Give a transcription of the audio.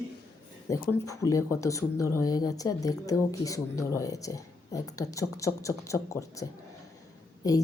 দেখুন ফুলে কত সুন্দর হয়ে গেছে, আর দেখতেও কি সুন্দর হয়েছে, একটা চকচক চকচক করছে। এই।